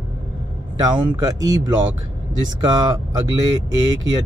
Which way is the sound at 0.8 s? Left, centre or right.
Centre.